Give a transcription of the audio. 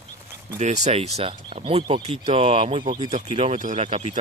De Ezeiza, a muy poquitos kilómetros de la capital.